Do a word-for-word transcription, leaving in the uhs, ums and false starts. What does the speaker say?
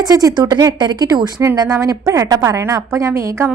വെച്ചാൽ ജിത്തൂട്ടന് എട്ടരയ്ക്ക് ട്യൂഷൻ ഉണ്ടെന്ന് അവൻ ഇപ്പോഴേട്ടാ പറയണം. അപ്പോൾ ഞാൻ വേഗം.